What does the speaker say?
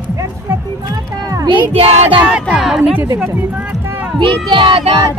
सरस्वती माता विद्यादाता। नीचे देखते हैं। विद्यादाता।